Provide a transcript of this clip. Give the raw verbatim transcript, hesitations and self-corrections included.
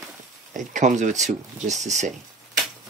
It comes with two, just to say.